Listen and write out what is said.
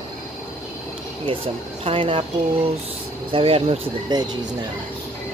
We get some pineapples. Now we gotta move to the veggies now.